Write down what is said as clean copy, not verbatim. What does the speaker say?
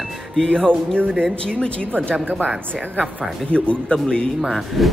Thì hầu như đến 99% các bạn sẽ gặp phải cái hiệu ứng tâm lý mà.